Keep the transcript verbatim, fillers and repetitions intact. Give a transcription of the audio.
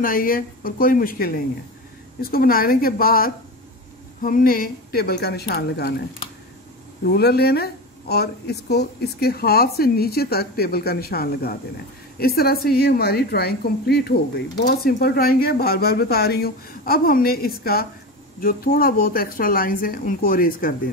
बनाई है और कोई मुश्किल नहीं है। इसको बनाने के बाद हमने टेबल का निशान लगाना है, रूलर लेना है और इसको इसके हाफ से नीचे तक टेबल का निशान लगा देना है। इस तरह से ये हमारी ड्राइंग कंप्लीट हो गई। बहुत सिंपल ड्राइंग है, बार बार बता रही हूँ। अब हमने इसका जो थोड़ा बहुत एक्स्ट्रा लाइंस हैं उनको इरेज कर देना।